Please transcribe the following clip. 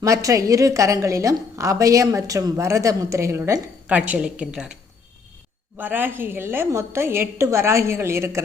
மற்ற இரு கரங்களிலும் அபய மற்றும் வரத முத்திரைகளுடன் காட்சியளிக்கின்றார். வராகிகளில் மொத்தம் 8 வராகிகள் இருக்கிற.